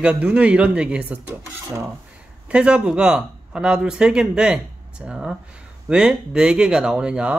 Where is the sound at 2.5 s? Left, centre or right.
Centre.